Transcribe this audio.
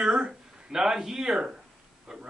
Not here, but